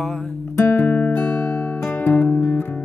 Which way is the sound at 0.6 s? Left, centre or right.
Left.